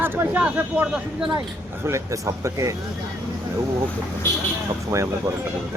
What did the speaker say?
চেষ্টা করবো। আসলে সবটাকে উপভোগ করতে হবে, সবসময় আমরা গরমটা।